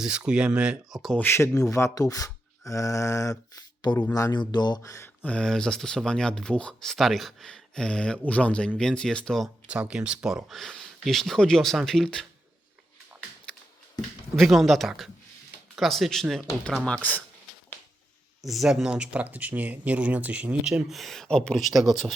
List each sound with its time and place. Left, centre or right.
0.0 s speech: centre
1.2 s speech: left
3.8 s speech: left
4.8 s speech: left
5.0 s speech: centre
9.6 s speech: centre
14.3 s speech: centre
16.8 s speech: centre
18.4 s speech: centre
20.9 s speech: centre